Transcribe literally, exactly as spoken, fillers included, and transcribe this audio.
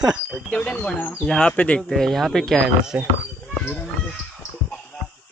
यहाँ पे देखते हैं, यहाँ पे क्या है वैसे।